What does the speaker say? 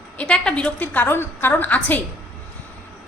এটা একটা বিরক্তির কারণ আছেই।